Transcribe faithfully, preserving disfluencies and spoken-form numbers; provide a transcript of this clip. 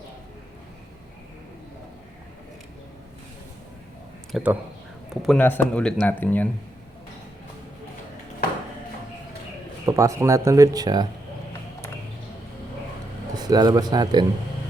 Ito, pupunasan ulit natin yan. Papasok natin ulit siya. Tapos lalabas natin.